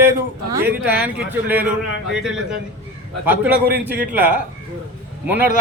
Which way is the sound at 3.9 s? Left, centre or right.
Right.